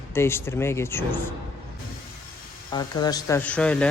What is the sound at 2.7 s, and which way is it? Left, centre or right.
Speech, centre.